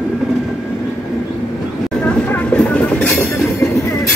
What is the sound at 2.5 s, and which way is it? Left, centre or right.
Vehicle, left.